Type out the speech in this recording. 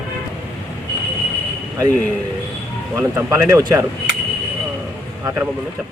అది వాళ్ళని చంపాలనే వచ్చారు. ఆ క్రమంలో చెప్పాలి.